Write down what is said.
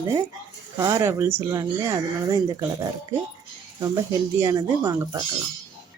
கார அவல்னு சொல்லுவாங்க இல்லையா, அதனால தான் இந்த கலராக இருக்குது. ரொம்ப ஹெல்த்தியானது. வாங்க பார்க்கலாம்.